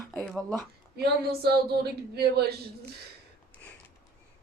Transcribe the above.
Eyvallah. Bir anda sağa doğru gitmeye başladı.